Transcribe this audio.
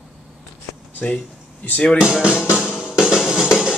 See, you see what he's doing?